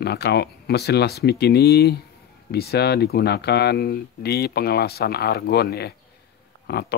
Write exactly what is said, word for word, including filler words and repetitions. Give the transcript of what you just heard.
Nah, kalau mesin las M I G ini bisa digunakan di pengelasan argon ya, atau